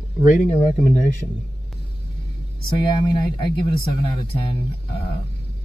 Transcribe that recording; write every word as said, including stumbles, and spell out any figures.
Rating and recommendation. So yeah, I mean, I I give it a seven out of ten. Uh,